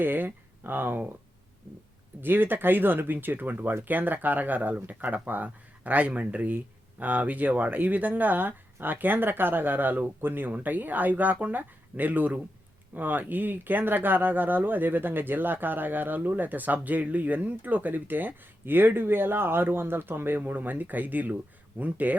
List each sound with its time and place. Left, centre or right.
0.0 s speech: right
2.2 s speech: right